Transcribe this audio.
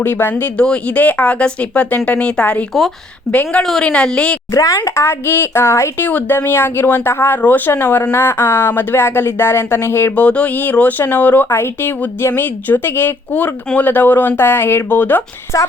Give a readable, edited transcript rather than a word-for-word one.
ಬಂದಿದ್ದು, ಇದೇ ಆಗಸ್ಟ್ 28ನೇ ತಾರೀಕು ಬೆಂಗಳೂರಿನಲ್ಲಿ ಗ್ರ್ಯಾಂಡ್ ಆಗಿ IT ಉದ್ಯಮಿಯಾಗಿರುವಂತಹ ರೋಷನ್ ಅವರನ್ನ ಮದುವೆ ಆಗಲಿದ್ದಾರೆ ಅಂತಾನೆ ಹೇಳ್ಬೋದು. ಈ ರೋಷನ್ ಅವರು IT ಉದ್ಯಮಿ ಜೊತೆಗೆ ಕೂರ್ಗ್ ಮೂಲದವರು ಅಂತ ಹೇಳ್ಬೋದು.